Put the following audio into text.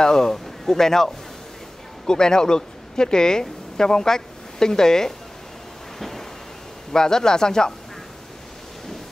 Ở cụm đèn hậu. Cụm đèn hậu được thiết kế theo phong cách tinh tế và rất là sang trọng.